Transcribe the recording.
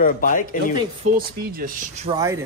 A bike and you think full speed just striding.